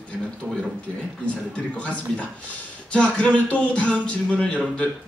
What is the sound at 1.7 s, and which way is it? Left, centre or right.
Speech, centre.